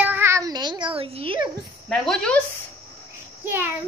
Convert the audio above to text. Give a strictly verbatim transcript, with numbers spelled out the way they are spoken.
Have mango juice. Mango juice? Yeah.